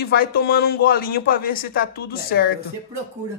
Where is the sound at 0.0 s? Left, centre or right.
Left.